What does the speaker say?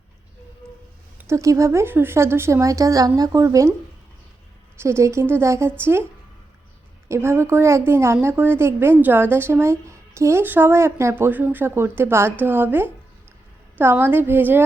তো কিভাবে সুস্বাদু সেমাইটা রান্না করবেন সেটাই কিন্তু দেখাচ্ছি। এভাবে করে একদিন রান্না করে দেখবেন, জর্দা সেমাই খেয়ে সবাই আপনার প্রশংসা করতে বাধ্য হবে। তো আমাদের ভেজে।